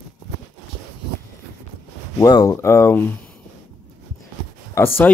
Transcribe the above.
Well, aside